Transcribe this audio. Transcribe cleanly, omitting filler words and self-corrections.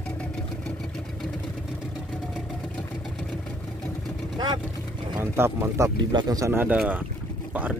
Mantap, mantap. Di belakang sana ada Pak Ardi.